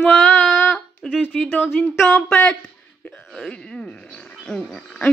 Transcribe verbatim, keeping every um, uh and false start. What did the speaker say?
Moi, je suis dans une tempête.